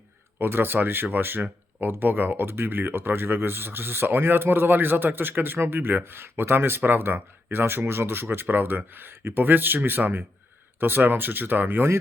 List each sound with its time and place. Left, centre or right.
0.3 s speech: right